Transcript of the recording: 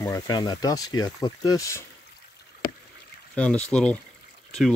Where I found that Dusky, I flipped this, found this little two